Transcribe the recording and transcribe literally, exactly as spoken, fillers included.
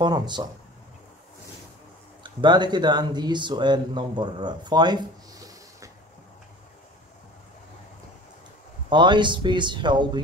فرنسا. بعد كده عندي سؤال number five. I space help.